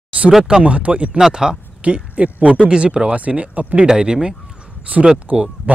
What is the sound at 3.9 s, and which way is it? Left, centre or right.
Speech, right.